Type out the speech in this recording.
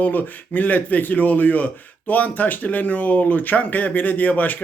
Oğlu milletvekili oluyor. Doğan Taşdelen'in oğlu Çankaya Belediye Başkanı.